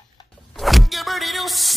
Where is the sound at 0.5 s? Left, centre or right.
Centre.